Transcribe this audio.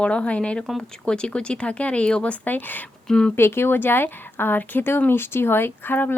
বড় হয় না, এরকম কচি কচি থাকে। আর এই অবস্থায় পেকেও যায় আর খেতেও মিষ্টি হয়, খারাপ।